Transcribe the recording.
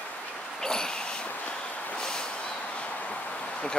Look